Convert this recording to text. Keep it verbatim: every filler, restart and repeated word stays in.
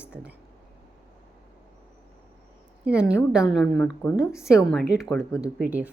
ಇದನ್ನು ನೀವು ಡೌನ್ಲೋಡ್ ಮಾಡಿಕೊಂಡು ಸೇವ್ ಮಾಡಿ ಇಟ್ಕೊಳ್ಬೋದು P D F.